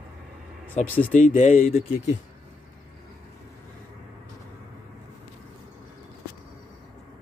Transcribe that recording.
Só pra vocês terem ideia aí daqui aqui.